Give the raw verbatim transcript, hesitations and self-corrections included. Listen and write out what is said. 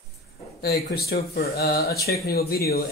Hey Christopher, uh, I checked your video.